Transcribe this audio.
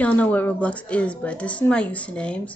Y'all know what Roblox is, but this is my usernames.